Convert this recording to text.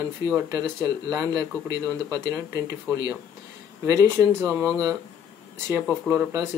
And few are terrestrial. லேண்டில் இருக்கக்கூடியது வந்து பார்த்தீங்கன்னா centifolia. Variations among shape of chloroplast.